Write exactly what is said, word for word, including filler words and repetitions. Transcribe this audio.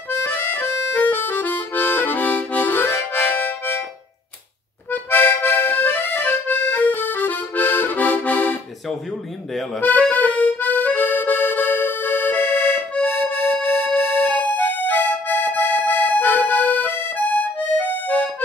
Esse é o violino dela.